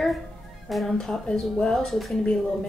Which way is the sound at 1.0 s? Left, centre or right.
Centre.